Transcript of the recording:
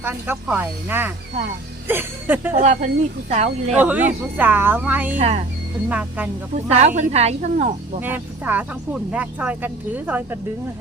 กันกับข่อยนะ ค่ะ เพราะว่าเพิ่นมีผู้สาวอยู่แล้ว โอ้ย เนาะ ผู้สาวไหม ค่ะ เพิ่นมากันกับ ผู้สาวเพิ่นถ่ายอยู่ข้างนอกบ่ แม่ ค่ะ ผู้สาวทั้งพุ่นและซอยกันถือซอยกันดึง